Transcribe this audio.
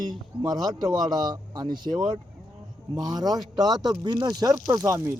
मराठवाडा आणि शेवट महाराष्ट्रात बिनशर्त सामील.